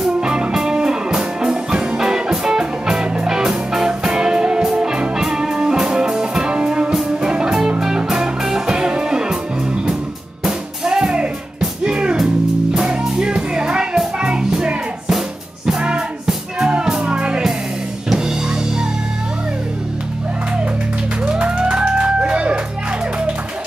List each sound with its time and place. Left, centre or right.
0.2 s music: centre
10.4 s music: centre
13.2 s music: centre
21.3 s music: centre